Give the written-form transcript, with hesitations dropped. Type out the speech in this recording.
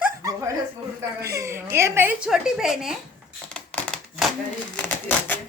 मोबाईलच फोडून टाका. ये मेरी छोटी बहन है.